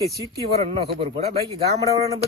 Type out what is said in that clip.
City વાળાને ન ખબર પડે, બાકી ગામડા વાળાને.